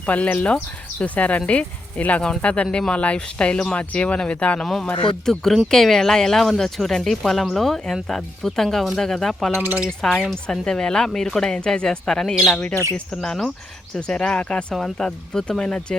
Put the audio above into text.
పల్లెల్లో చూసారండి, ఇలాగ ఉంటుందండి మా లైఫ్ స్టైల్, మా జీవన విధానము. మరి పొద్దు గ్రుంకే వేళ ఎలా ఉందో చూడండి, పొలంలో ఎంత అద్భుతంగా ఉందో కదా పొలంలో ఈ సాయం సంధ్య వేళ. మీరు కూడా ఎంజాయ్ చేస్తారని ఇలా వీడియో తీస్తున్నాను. చూసారా, ఆకాశం అంతా అద్భుతమైన.